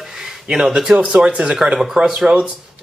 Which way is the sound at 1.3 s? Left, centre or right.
Right.